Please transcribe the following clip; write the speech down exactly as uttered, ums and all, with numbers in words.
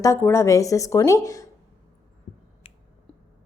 కూడా వేసేసుకొని.